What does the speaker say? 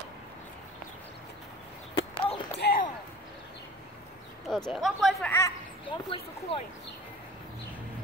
Oh, damn. Oh, damn. 1 point for 1 point for Corey.